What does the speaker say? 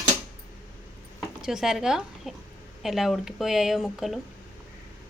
చూసారుగా ఎలా ఉడికిపోయాయో ముక్కలు.